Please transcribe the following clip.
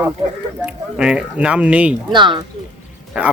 মানে নাম নেই? না।